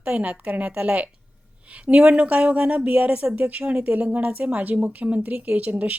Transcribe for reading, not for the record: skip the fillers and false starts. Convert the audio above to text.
तैनात करण्यात आलाय. निवडणूक आयोगानं बीआरएस अध्यक्ष आणि तेलंगणाचे माजी मुख्यमंत्री के.